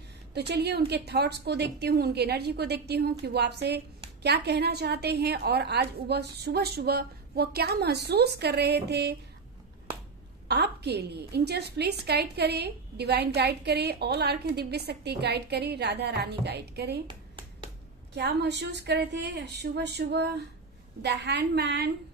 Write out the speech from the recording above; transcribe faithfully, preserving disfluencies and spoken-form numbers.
तो चलिए उनके थॉट्स को देखती हूँ, उनके एनर्जी को देखती हूँ कि वो आपसे क्या कहना चाहते हैं और आज वह सुबह सुबह वो क्या महसूस कर रहे थे आपके लिए। Angels please guide करें, डिवाइन गाइड करें, all arc Divya Shakti guide करें, राधा रानी गाइड करें। क्या महसूस कर रहे थे सुबह सुबह? The handman.